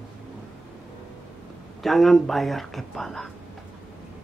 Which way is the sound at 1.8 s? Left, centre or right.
Centre.